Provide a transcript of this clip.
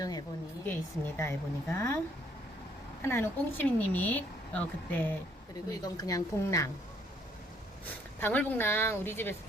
에보니 두 개 있습니다. 에보니가 하나는 꽁시미님이 그때, 그리고 이건 그냥 복랑, 방울복랑 우리 집에서.